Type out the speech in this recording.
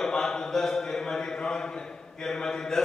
5 દુ 10, 13 માંથી 3, 13 માંથી 10.